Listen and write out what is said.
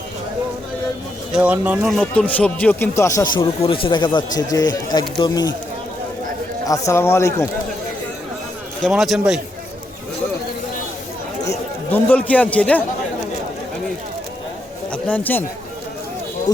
অন্য অন্য নতুন সবজিও কিন্তু আসা শুরু করেছে, দেখা যাচ্ছে যে একদমই। আসসালামু আলাইকুম, কেমন আছেন ভাই? দুন্দল কি আনছে এটা? আপনি আনছেন?